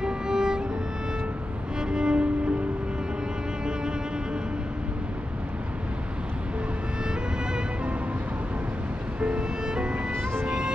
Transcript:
(no speech)